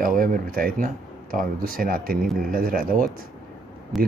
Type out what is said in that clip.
الأوامر بتاعتنا. طبعا بتدوس هنا على التنين الأزرق دوت. دي.